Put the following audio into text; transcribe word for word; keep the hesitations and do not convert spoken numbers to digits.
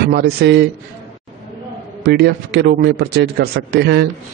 हमारे से P D F के रूप में परचेज कर सकते हैं।